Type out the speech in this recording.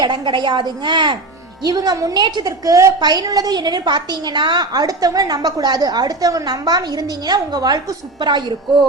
இடம் கிடையாதுங்க. இவங்க முன்னேற்றத்திற்கு பயனுள்ளது என்னன்னு பாத்தீங்கன்னா அடுத்தவங்க நம்ப கூடாது. அடுத்தவங்க நம்பாம இருந்தீங்கன்னா உங்க வாழ்க்கை சூப்பரா இருக்கும்.